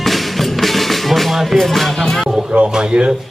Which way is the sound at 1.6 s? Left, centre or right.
Centre.